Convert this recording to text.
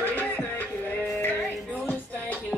Stanky leg, do the stanky.